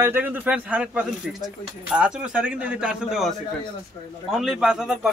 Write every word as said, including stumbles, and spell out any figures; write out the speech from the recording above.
এটা কিন্তু friends hundred percent fixed. আর আঁচলের সাইডে কিন্তু এই যে টার্সেল দেওয়া আছে ফ্রেন্ডস, অনলি পাঁচ হাজার।